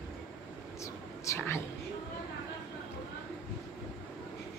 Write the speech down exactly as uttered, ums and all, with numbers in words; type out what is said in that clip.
ছাই।